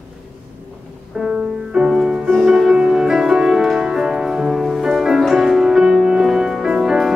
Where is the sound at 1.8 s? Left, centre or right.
Centre.